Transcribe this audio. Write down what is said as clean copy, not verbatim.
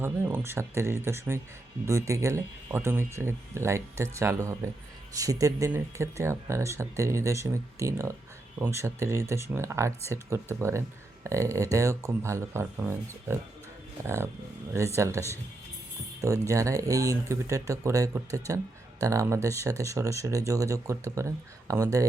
হবে এবং 37.2-তে গেলে অটোমেটিক লাইটটা চালু হবে। শীতের দিনের ক্ষেত্রে আপনারা 37.3 এবং 37.8 সেট করতে পারেন, এটাও খুব ভালো পারফরমেন্স রেজাল্ট আসে। তো যারা এই ইনকিউবেটরটা ক্রয় করতে চান তারা আমাদের সাথে সরাসরি যোগাযোগ করতে পারেন। আমাদের।